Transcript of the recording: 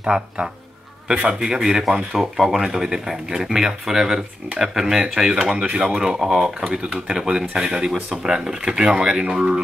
Tatta, per farvi capire quanto poco ne dovete prendere. Make Up For Ever è per me, cioè io da quando ci lavoro ho capito tutte le potenzialità di questo brand, perché prima magari non